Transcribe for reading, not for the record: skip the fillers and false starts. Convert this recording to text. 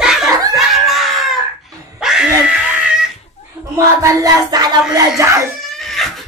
ما طلعت على أبو جحش.